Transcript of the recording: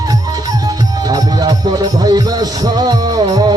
আমি আপন ভাইবা।